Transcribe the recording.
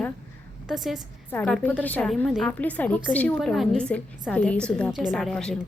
तसेच काठपदर साडीमध्ये आपली साडी कशी उठवून दिसेल हेही सुद्धा आपल्याला आकर्षण.